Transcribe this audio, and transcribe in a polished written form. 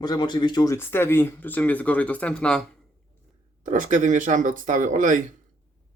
Możemy oczywiście użyć stevii, przy czym jest gorzej dostępna. Troszkę wymieszamy odstały olej.